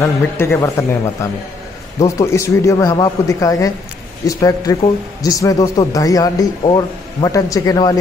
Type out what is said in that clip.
मिट्टी के बर्तन निर्माता में। दोस्तों इस वीडियो में हम आपको दिखाएंगे इस फैक्ट्री को, जिसमें दोस्तों दही हांडी और मटन चिकन वाली।